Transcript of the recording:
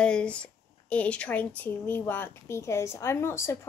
It is trying to rework, because I'm not surprised.